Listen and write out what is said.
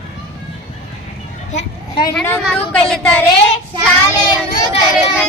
ಹೆಣ್ಣೊಂದು ಕಲಿತರೆ ಶಾಲೆಯನ್ನು ತೆರೆದಂತೆ.